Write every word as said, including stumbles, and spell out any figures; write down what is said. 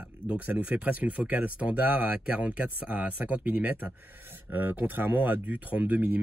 Donc ça nous fait presque une focale standard à quarante-quatre à cinquante millimètres, euh, contrairement à du trente-deux millimètres.